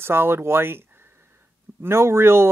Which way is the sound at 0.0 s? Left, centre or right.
Right.